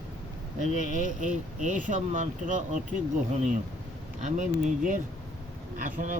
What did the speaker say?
এই যে এইসব মন্ত্র অতি গোপনীয়। আমি নিজের আসনে।